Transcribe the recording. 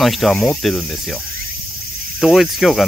の人は持ってるんですよ。統一教会。